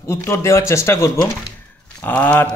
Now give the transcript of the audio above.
উত্তর দেওয়ার চেষ্টা করব। আর